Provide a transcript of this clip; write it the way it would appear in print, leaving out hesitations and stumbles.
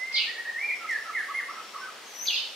(no speech)